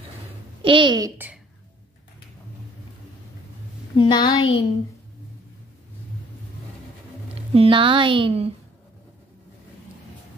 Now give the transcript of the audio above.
8, 9, 9.